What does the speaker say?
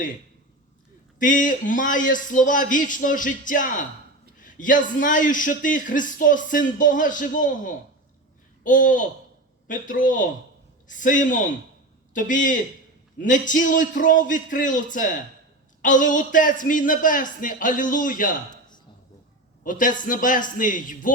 Ти маєш слова вічного життя. Я знаю, що ти Христос, Син Бога Живого. О, Петро, Симон, тобі не тіло й кров відкрило це, але Отець мій Небесний, алілуя! Отець Небесний.